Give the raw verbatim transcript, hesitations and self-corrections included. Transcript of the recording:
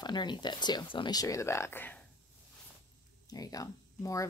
Underneath it too. So let me show you the back. There you go. More of